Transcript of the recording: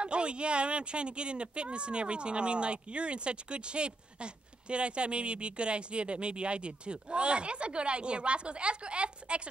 Oh, yeah, I'm trying to get into fitness and everything. I mean, like, you're in such good shape that I thought maybe it'd be a good idea that maybe I did, too. Well, that is a good idea, Roscoe.